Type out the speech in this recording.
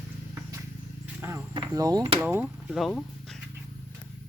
อ้าวหลงหลงหลง